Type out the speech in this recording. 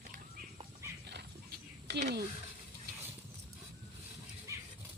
চিনি।